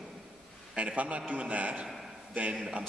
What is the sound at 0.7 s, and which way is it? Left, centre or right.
A man's voice, right.